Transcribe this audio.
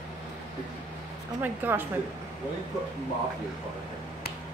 Oh my gosh, my... Why do you put mafia card?